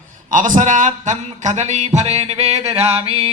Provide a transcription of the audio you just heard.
అవసరార్థం కదలీఫలే నివేదయామి.